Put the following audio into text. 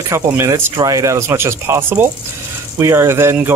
A couple minutes, dry it out as much as possible. We are then going